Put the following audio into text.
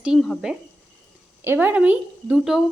Steam হবে। এবার আমি দুটো